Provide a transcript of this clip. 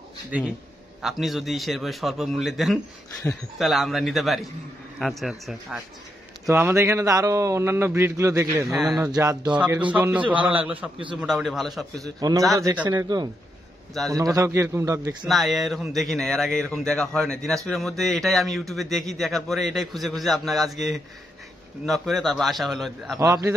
দেখি আপনি যদি সেভাবে স্বল্প মূল্যে দেন তাহলে আমরা নিতে পারি। আচ্ছা আচ্ছা। আচ্ছা, তো আমাদের এখানে তো আরো অন্যান্য ব্রিড গুলো দেখলেন, অন্যান্য জাত ডগ, এরকম কি অন্য ভালো লাগলো? সবকিছু মোটামুটি ভালো, সবকিছু। অন্য কোথাও দেখছেন এরকম? অন্য কোথাও কি এরকম ডগ দেখছেন? না, এরকম দেখি না, এর আগে এরকম দেখা হয় না দিনাজপুরের মধ্যে। এটাই আমি ইউটিউবে দেখি, দেখার পরে এটাই খুঁজে খুঁজে আপনার আজকে নক করে তারপর আসা হলো। আপনি।